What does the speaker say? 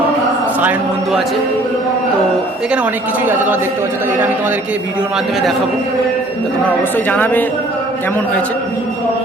সায়ন বন্ধু আছে। তো এখানে অনেক কিছুই আছে, তোমরা দেখতে পাচ্ছ। তো এটা আমি তোমাদেরকে ভিডিওর মাধ্যমে দেখাবো, তো তোমরা অবশ্যই জানাবে কেমন হয়েছে।